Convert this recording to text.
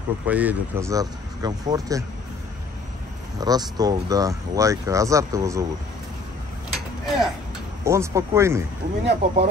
Вот поедет Азарт в комфорте. Ростов, да, Лайка. Азарт его зовут. Он спокойный. У меня по.